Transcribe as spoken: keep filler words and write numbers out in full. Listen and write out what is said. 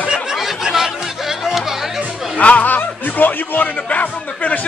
Uh-huh. You go, you going in the bathroom to finish.